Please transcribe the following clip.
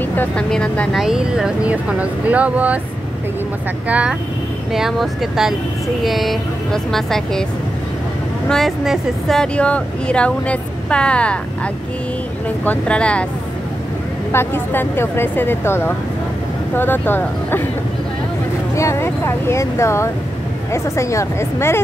También andan ahí los niños con los globos. Seguimos acá. Veamos qué tal sigue los masajes. No es necesario ir a un spa. Aquí lo encontrarás. Pakistán te ofrece de todo. Todo, todo. Ya me está viendo. Eso, señor. Es.